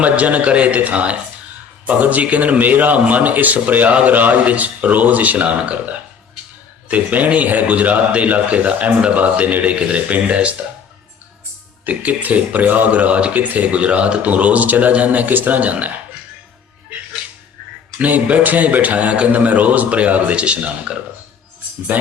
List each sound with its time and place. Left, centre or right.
0.0 s a man's voice: centre
11.9 s a man's voice: centre
18.0 s a man's voice: right